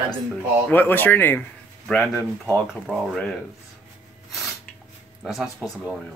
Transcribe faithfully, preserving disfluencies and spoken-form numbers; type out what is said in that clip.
Brandon Paul. What, what's your name? Brandon Paul Cabral Reyes. That's not supposed to go on.